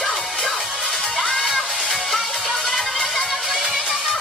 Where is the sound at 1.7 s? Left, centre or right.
Centre.